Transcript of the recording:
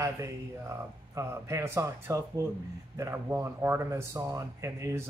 I have a Panasonic Toughbook that I run Artemis on, and it is